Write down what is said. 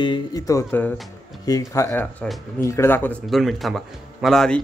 इथं होतं. हे सॉरी, मी इकडे दाखवतच नाही, 2 मिनिट थांबा. मला आधी.